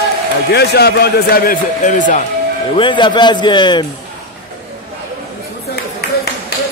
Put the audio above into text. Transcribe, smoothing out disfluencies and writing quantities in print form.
A great shot from Joseph Emisa. He wins the first game.